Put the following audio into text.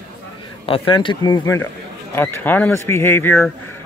Authentic movement, autonomous behavior.